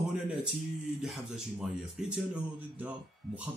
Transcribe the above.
هنا نأتي لحمزة شيمايف، قتاله ضد.